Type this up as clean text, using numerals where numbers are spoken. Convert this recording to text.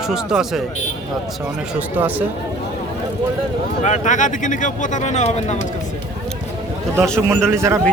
সুস্থ আছে। আচ্ছা, অনেক সুস্থ আছে। আর টাকা দিয়ে কিনে কেউ প্রতারণা হবেন না আমার কাছে। তো দর্শক মণ্ডলী, যারা।